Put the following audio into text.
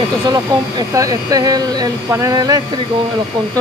Estos son este es el panel eléctrico, los controles.